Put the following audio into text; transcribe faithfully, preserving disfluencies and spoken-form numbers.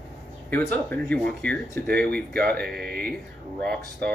Hey, what's up? Energy Wonk here. Today we've got a Rockstar.